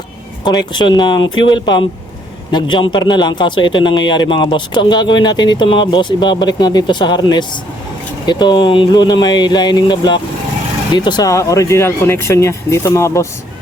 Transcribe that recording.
Connection ng fuel pump, nag-jumper na lang, kaso ito nangyayari mga boss. So ang gagawin natin dito mga boss, ibabalik natin ito sa harness. Itong blue na may lining na black dito sa original connection niya dito mga boss.